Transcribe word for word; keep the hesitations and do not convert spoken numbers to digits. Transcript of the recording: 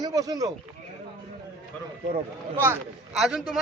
आम्ही बसून राहू. अजून तुम्हाला.